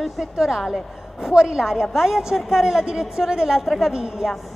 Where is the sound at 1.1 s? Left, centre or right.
Centre.